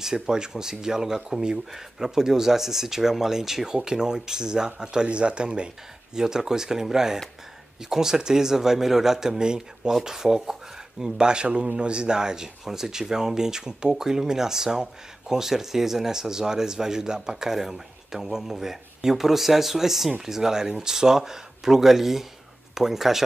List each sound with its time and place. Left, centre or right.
0.0 s speech: centre